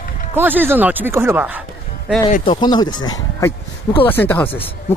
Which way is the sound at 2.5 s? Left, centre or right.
Centre.